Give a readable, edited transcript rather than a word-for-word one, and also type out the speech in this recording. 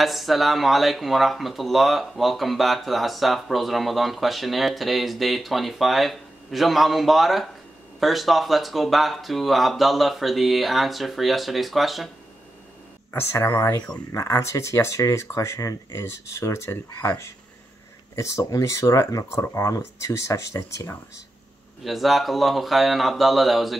Assalamu alaikum wa rahmatullah. Welcome back to the Assaf Bros Ramadan Questionnaire. Today is day 25. Jum'ah Mubarak. First off, let's go back to Abdullah for the answer for yesterday's question. Assalamu alaikum. My answer to yesterday's question is Surah Al-Hajj. It's the only surah in the Quran with two sajda tilawas. Jazakallahu khairan, Abdullah. That was a